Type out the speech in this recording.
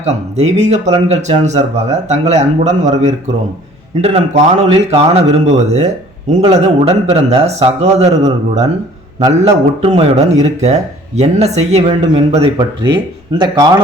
வணக்கம். தெய்வீக பலன்கள் சேனல் சார்பாக தங்களை அன்புடன் வரவேற்கிறோம். இன்று நம் காணொலியில் காண விரும்புவது உங்களது உடன் பிறந்த சகோதரர்களுடன் நல்ல ஒற்றுமையுடன் இருக்க என்ன செய்ய வேண்டும் என்பதை பற்றி இந்த.